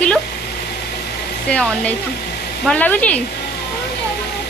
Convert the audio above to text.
ସେ ଅନେଇଛି। ଭଲ ଲାଗୁଛି?